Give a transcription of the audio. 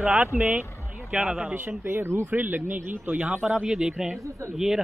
रात में क्या नज़ारा एडिशन पे रूफ रेल लगने की। तो यहाँ पर आप ये देख रहे हैं, ये।